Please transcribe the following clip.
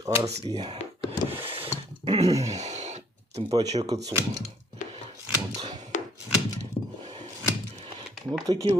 Арс і тим паче Акацун. От. От такі.